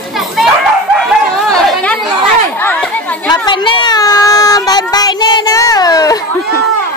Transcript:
Los pais nej, npais npais nej na.